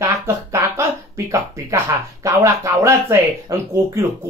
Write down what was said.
काक काक, पिका पिका, कावळा कावळाच आहे आणि कोकिळ.